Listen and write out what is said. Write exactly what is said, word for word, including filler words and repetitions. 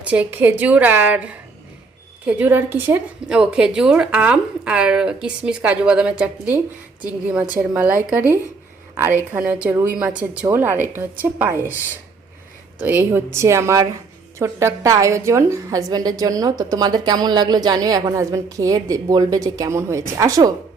হচ্ছে খেজুর আর খেজুর আর কিসের, ও খেজুর, আম আর কিশমিশ, কাজু বাদামের চাটনি, চিংড়ি মাছের মালাইকারি, আর এখানে হচ্ছে রুই মাছের ঝোল, আর এটা হচ্ছে পায়েস। তো এই হচ্ছে আমার ছোট্ট একটা আয়োজন হাজব্যান্ডের জন্য। তো তোমাদের কেমন লাগলো জানিও। এখন হাজব্যান্ড খেয়ে বলবে যে কেমন হয়েছে। আসো।